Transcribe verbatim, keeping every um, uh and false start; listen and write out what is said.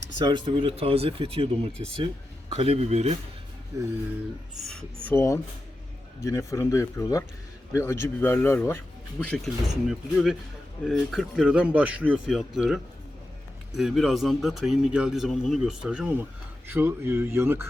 Serviste böyle taze Fethiye domatesi, kale biberi, e, so- soğan yine fırında yapıyorlar ve acı biberler var. Bu şekilde sunum yapılıyor ve e, kırk liradan başlıyor fiyatları. E, birazdan da tahinli geldiği zaman onu göstereceğim ama şu e, yanık.